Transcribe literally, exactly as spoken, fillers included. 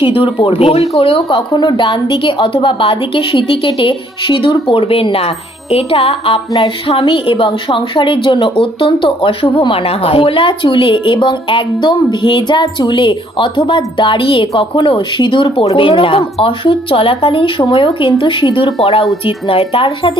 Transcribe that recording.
সিঁদুর পরবেন। ভুল করেও কখনো ডান দিকে অথবা বাঁ দিকে সিঁথি কেটে সিঁদুর পরবেন না। এটা আপনার স্বামী এবং সংসারের জন্য অত্যন্ত অশুভ মানা হয়। খোলা চুলে এবং একদম ভেজা চুলে অথবা দাঁড়িয়ে কখনো সিঁদুর পরবেন না। রকম অসুখ চলাকালীন সময়েও কিন্তু সিঁদুর পরা উচিত নয়। তার সাথে।